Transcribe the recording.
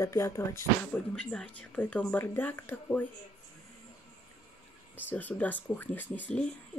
До 5 числа будем ждать. Поэтому бардак такой. Все сюда с кухни снесли.